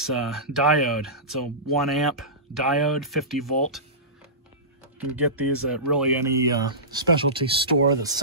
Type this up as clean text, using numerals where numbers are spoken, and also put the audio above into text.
Diode. It's a 1 amp diode, 50 volt. You can get these at really any specialty store that